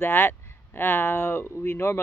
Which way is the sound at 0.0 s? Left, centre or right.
Left.